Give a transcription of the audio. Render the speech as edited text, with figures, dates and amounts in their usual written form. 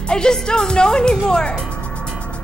I just don't know anymore.